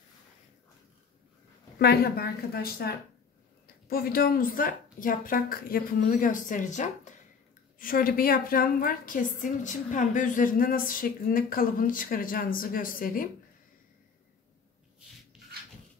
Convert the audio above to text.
Merhaba arkadaşlar. Bu videomuzda yaprak yapımını göstereceğim. Şöyle bir yaprağım var. Kestiğim için pembe üzerinde nasıl şeklinde kalıbını çıkaracağınızı göstereyim.